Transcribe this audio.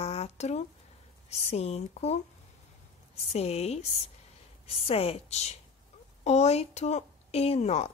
4, 5, 6, 7, 8 e 9.